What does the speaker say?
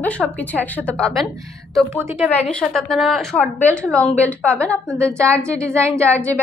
সব কিছু একসাথে পাবেন। তো প্রতিটা ব্যাগের সাথে আপনারা short belt, long belt পাবেন। আপনাদের যার যে ডিজাইন, যার যে